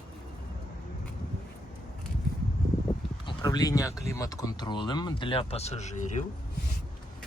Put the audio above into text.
Управління клімат-контролем для пасажирів.